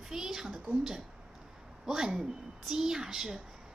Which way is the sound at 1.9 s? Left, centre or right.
Centre.